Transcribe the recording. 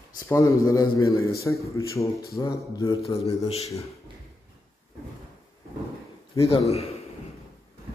Спальня mizni razmerine kelsak, 3.30 4 razmerda tushgan. Videoni.